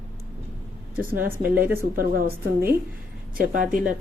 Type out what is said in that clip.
చూస్తున్నా స్మెల్ అయితే సూపర్గా వస్తుంది. చపాతీలకు.